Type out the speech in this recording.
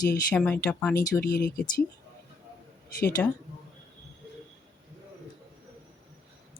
যে সেমাইটা পানি ঝরিয়ে রেখেছি সেটা।